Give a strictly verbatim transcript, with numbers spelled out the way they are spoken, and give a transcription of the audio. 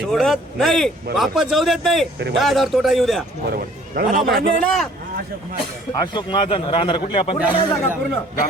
सोडत नाही, वापस जाऊ देत नाही. दहा हजार तोटा येऊ द्या. बरोबर. दादा, नाव काय? मान्य आहे ना? अशोक महाजन. राहणार कुठले आपण? पूर्ण नाव सांगा पूर्ण.